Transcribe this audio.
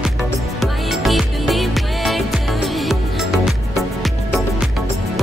Why you keeping me waiting?